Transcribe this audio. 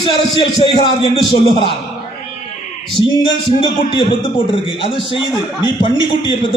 அரசியல் செய்கிறார் என்று சொல்லுகிறார். சிங்கம் சிங்கக்குட்டியை பெத்து போட்டிருக்கு, அது செய்து. நீ பன்னிக்குட்டியை பெத்து.